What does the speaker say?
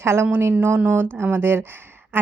খালামণির ননদ, আমাদের।